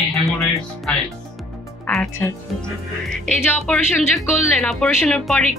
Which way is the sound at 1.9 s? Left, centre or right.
Centre.